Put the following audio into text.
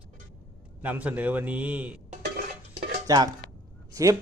นำเสนอวันนี้ จากเชฟ